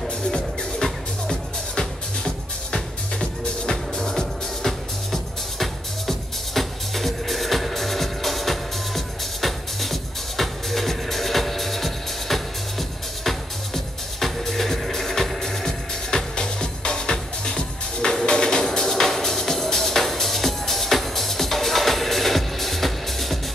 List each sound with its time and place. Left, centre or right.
0.3 s music: centre